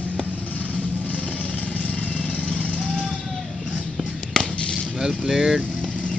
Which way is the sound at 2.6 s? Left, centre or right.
Left.